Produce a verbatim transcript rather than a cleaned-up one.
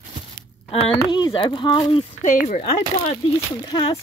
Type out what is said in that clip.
And these are Polly's favorite. I bought these from Costco.